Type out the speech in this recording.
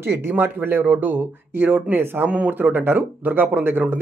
డిమార్ట్కి వెళ్ళే రోడ్డు, ఈ రోడ్డుని సాంబమూర్తి రోడ్డు అంటారు. దుర్గాపురం దగ్గర ఉంటుంది.